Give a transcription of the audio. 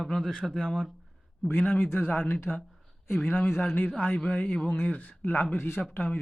আপনাদের সাথে আমার ভিনামির যে জার্নিটা, এই ভিনামি জার্নির আয় ব্যয় এবং এর লাভের হিসাবটা আমি।